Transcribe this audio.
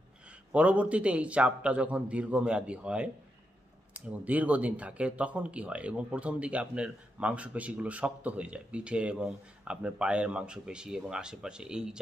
পরবর্তীতে এই চাপটা যখন দীর্ঘমেয়াদী হয় এবং দীর্ঘদিন থাকে তখন কি হয়, এবং প্রথম দিকে আপনার মাংসপেশিগুলো শক্ত হয়ে যায়, পিঠে এবং আপনার পায়ের মাংসপেশি এবং আশেপাশে এই।